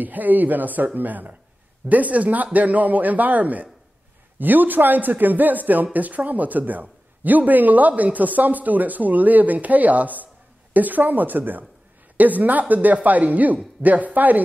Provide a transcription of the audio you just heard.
Behave in a certain manner. This is not their normal environment. You trying to convince them is trauma to them. You being loving to some students who live in chaos is trauma to them. It's not that they're fighting you. They're fighting